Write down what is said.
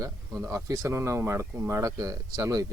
ಒಂದು ಆಫೀಸನ್ನು ನಾವು ಮಾಡಕ್ಕೆ ಚಾಲೂ ಐತಿ.